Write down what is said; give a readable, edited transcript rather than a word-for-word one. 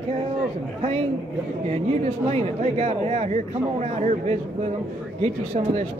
Decals and paint, and you just name it. They got it out here. Come on out here, visit with them, get you some of this.